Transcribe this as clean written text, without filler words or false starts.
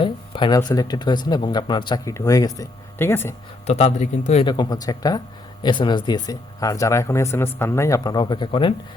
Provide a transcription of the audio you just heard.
Final selected হয়েছেন এবং আপনার চাকরিটি হয়ে গেছে, ঠিক আছে? তো তাদের কিন্তু এরকম হচ্ছে একটা SMS দিয়েছে। আর যারা এখন SMS পান নাই, আপনারা অপেক্ষা করেন।